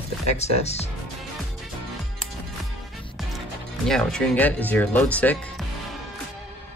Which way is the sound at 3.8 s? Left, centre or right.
Centre.